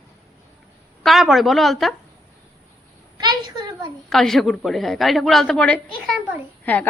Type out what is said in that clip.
কারা পরে বলো আলতা? কালী ঠাকুর পরে। কালী ঠাকুর পরে, হ্যাঁ, কালী ঠাকুর আলতা পরে। এখানে পরে। হ্যাঁ।